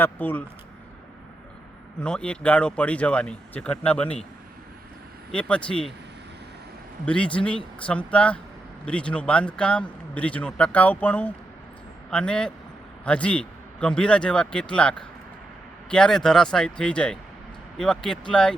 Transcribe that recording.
પુલનો એક ગાળો પડી જવાની જે ઘટના બની એ પછી બ્રિજની ક્ષમતા, બ્રિજનું બાંધકામ, બ્રિજનું ટકાઉપણું અને હજી ગંભીરા જેવા કેટલાક ક્યારે ધરાશાયી થઈ જાય એવા કેટલાય.